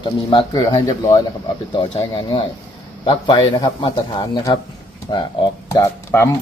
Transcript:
จะมี marker ให้เรียบร้อยนะครับ เอาไปต่อใช้งานง่ายปลั๊กไฟนะครับ มาตรฐานนะครับ ออกจากปั๊ม